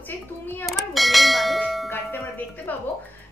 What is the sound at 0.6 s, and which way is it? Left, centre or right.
Speech, centre.